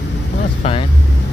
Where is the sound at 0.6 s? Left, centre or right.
Left.